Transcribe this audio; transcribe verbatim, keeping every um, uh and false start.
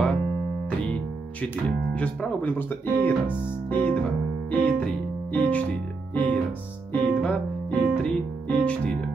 Три, четыре. И сейчас справа будем просто и раз, и два, и три, и четыре, и раз, и два, и три, и четыре.